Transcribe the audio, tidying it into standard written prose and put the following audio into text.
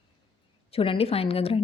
చూడండి, ఫైన్గా గ్రైండ్.